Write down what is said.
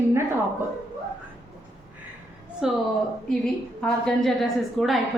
చిన్న top. So ఇవి organza dresses కూడా అయిపోయాయి.